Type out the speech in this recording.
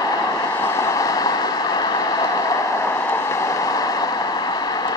(no speech)